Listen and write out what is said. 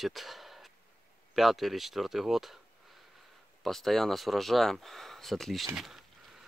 Пятый или четвертый год. Постоянно с урожаем, с отличным.